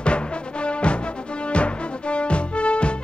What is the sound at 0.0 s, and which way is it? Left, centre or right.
Music, left.